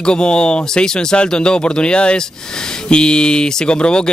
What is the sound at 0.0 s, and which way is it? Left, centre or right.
A man's voice, centre.